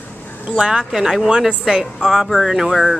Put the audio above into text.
Black and I want to say auburn or